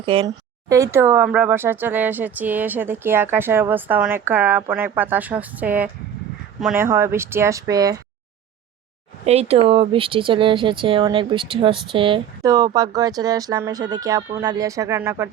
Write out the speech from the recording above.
থাকেন। এই তো আমরা বাসায় চলে এসেছি। এসে দেখি আকাশের অবস্থা অনেক খারাপ, অনেক বাতাস হচ্ছে, মনে হয় বৃষ্টি আসবে। এই তো বৃষ্টি চলে এসেছে, অনেক বৃষ্টি হচ্ছে। তো পাকঘরে চলে আসলাম, এসে দেখি আপু নালিয়া শাক রান্না করতে।